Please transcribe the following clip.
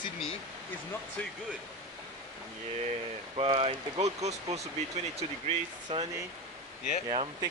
Sydney is not too good. Yeah, but in the Gold Coast supposed to be 22 degrees, sunny. Yeah. Yeah, I'm taking.